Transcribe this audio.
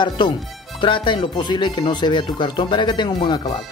Cartón. Trata en lo posible que no se vea tu cartón para que tenga un buen acabado.